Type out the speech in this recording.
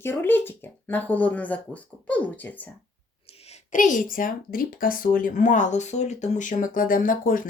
Рулетики на холодну закуску получаться. 3 яйця, дрібка солі, мало солі, тому що ми кладемо на кожне.